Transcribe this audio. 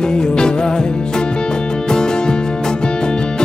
Your eyes.